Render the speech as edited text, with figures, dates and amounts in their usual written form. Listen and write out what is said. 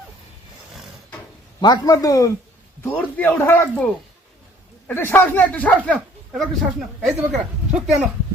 মাকমাদুল দৌড় দিয়ে উঠা লাগবো। এটা সাহস না, একটা সাহস না, এবার সাহস না। এই তো বাকরা শক্তি আনো।